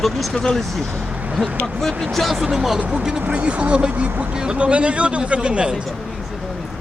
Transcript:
То мені сказали з'їхати. Так ви, блін, часу не мали, поки не приїхало ГАІ, поки От у мене люди в кабінеті.